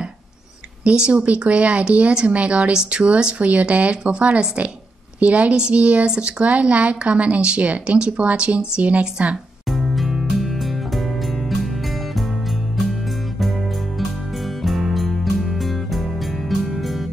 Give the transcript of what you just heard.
This would be a great idea to make all these tools for your dad for Father's Day. If you like this video, subscribe, like, comment, and share. Thank you for watching. See you next time.